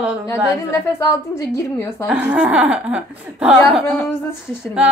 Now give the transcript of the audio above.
Alalım bence. Ya derin nefes aldınca girmiyor sanki. Tamam. Diyaframımızı şişirmiyor.